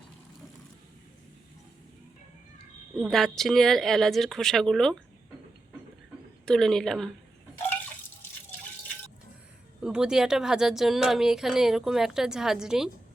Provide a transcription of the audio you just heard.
দারচিনি আর এলাচের খোসাগুলো তুলে নিলাম। বুদিয়াটা ভাজার জন্য আমি এখানে এরকম একটা ঝাঁঝরি।